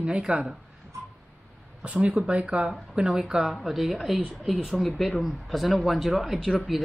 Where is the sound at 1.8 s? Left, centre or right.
Right.